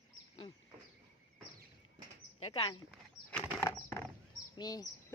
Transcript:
เดี๋ยวกัน มี